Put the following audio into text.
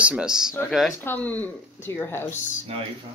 Christmas, okay? Just come to your house. No, you're fine.